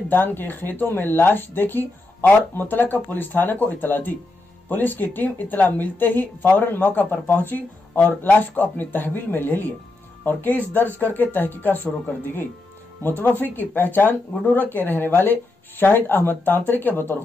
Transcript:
धान के खेतों में लाश देखी और मुतलका पुलिस थाने को इतला दी। पुलिस की टीम इतला मिलते ही फौरन मौका पर पहुंची और लाश को अपनी तहवील में ले लिए और केस दर्ज करके तहकीकात शुरू कर दी गई। मुतवफ़ी की पहचान गुडूरा के रहने वाले शाहिद अहमद तांत्रे के बतौर।